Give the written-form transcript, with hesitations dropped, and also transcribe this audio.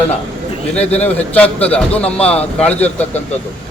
ದಿನೇ ದಿನೇ ಹೆಚ್ಚಾಗ್ತದೆ, ಅದು ನಮ್ಮ ಕಾಳಜಿ ಇರ್ತಕ್ಕಂಥದ್ದು.